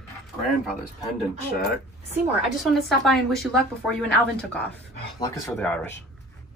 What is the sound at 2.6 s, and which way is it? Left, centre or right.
A woman's voice, centre.